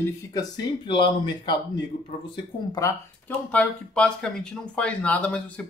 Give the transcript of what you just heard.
Ele fica sempre lá no mercado negro para você comprar, que é um tile que basicamente não faz nada, mas você